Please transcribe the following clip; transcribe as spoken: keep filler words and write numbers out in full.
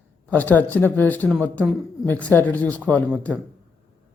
First వచ్చిన పేస్ట్ని మొత్తం మిక్స్ అయ్యేటట్టు చూసుకోవాలి మొత్తం.